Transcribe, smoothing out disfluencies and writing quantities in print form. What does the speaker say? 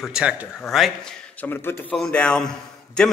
Protector, all right? So I'm gonna put the phone down.